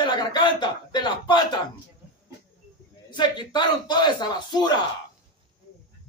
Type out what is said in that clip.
De la garganta, de las patas. Se quitaron toda esa basura.